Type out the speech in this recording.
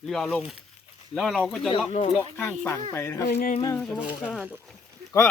เรือลง แล้วเราก็จะเลาะข้างฝั่งไปนะครับ ใหญ่มาก ชะโดกัน ก็